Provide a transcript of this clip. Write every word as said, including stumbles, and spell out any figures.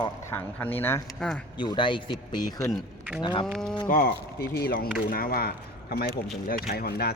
ถังคันนี้นะ อ่ะ อยู่ได้อีก สิบ ปีขึ้นนะครับ อ๋อ ก็พี่ๆลองดูนะว่าทำไมผมถึงเลือกใช้ Honda.